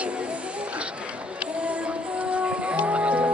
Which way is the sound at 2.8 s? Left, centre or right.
Right.